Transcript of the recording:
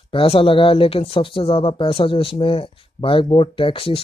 पैसा लगा है, लेकिन सबसे ज़्यादा पैसा जो इसमें bike boat taxi.